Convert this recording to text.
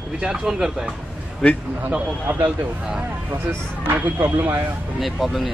Recharge कौन करता है? तो आप डालते हो? हाँ। प्रोसेस में कुछ प्रॉब्लम आया? नहीं, प्रॉब्लम नहीं।